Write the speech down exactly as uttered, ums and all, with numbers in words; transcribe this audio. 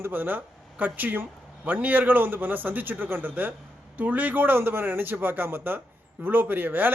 வந்து பார்த்தீங்கன்னா கட்சியும் வன்னியர்களும் வந்து பார்த்தீங்கன்னா சந்திச்சுட்டு இருக்கோன்றதை துளி கூட வந்து பார்த்தீங்கன்னா நினைச்சு பார்க்காம தான் இவ்வளோ பெரிய வேலை.